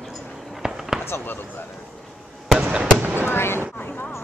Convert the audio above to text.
That's a little better. That's kind of.